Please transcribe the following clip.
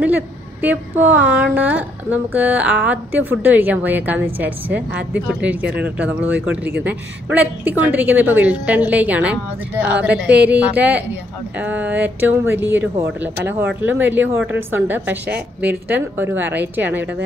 എത്തിയപ്പോൾ ആണ് നമുക്ക് ആദ്യം ഫുഡ് കഴിക്കാൻ പോയേക്കാന്ന് വിചാരിച്ച് ആദ്യം ഫുഡ് കഴിക്കാനാണ് കേട്ടോ നമ്മൾ പോയിക്കൊണ്ടിരിക്കുന്നത്. നമ്മൾ എത്തിക്കൊണ്ടിരിക്കുന്നത് ഇപ്പോൾ വിൽട്ടണിലേക്കാണ്. ബത്തേരിയിലെ ഏറ്റവും വലിയൊരു ഹോട്ടൽ. പല ഹോട്ടലും വലിയ ഹോട്ടൽസ് ഉണ്ട്, പക്ഷേ വിൽട്ടൺ ഒരു വെറൈറ്റിയാണ്. ഇവിടെ.